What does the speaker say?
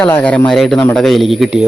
കലാകാരന്മാരായിട്ട് നമ്മുടെ കയ്യിലേക്ക് കിട്ടിയത്.